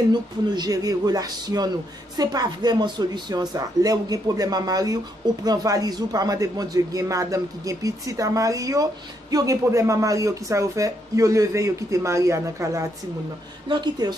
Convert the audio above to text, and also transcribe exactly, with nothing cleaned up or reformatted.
Nou pou nou jere relasyon nou. Se pa vreman solisyon sa. Lè ou gen pwoblèm a mari ou, ou pran valiz ou, pa mande Bondye. Gen madanm ki gen pitit a mari yo, yo gen pwoblèm a mari yo, ki sa yo fè? Yo leve, yo kite mari a nan kay la a timoun nan. Lè kite yo.